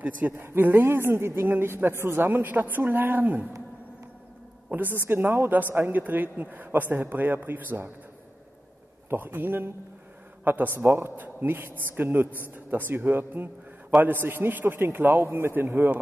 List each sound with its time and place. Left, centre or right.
0.4 s a man's voice: right
4.6 s a man's voice: right
9.1 s a man's voice: right